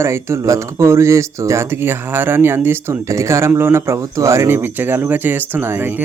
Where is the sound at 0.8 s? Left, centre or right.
Right.